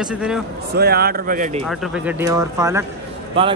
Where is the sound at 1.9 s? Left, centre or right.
Centre.